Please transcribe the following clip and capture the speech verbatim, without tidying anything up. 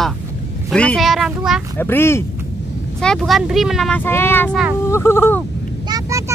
Bri. Saya orang tua. Eh, Bri. Saya bukan Bri, nama saya Yasa.